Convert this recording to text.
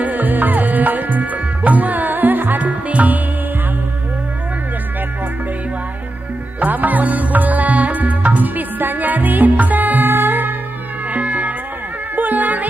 Buah ati. Ampun, geus Depok deui wae. Lamun bulan bisa nyarita, bulan.